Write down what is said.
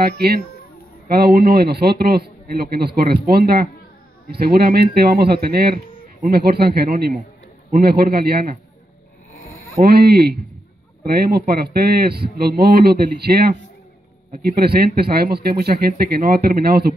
Cada quien, cada uno de nosotros, en lo que nos corresponda, y seguramente vamos a tener un mejor San Jerónimo, un mejor Galeana. Hoy traemos para ustedes los módulos de Lichea aquí presentes. Sabemos que hay mucha gente que no ha terminado su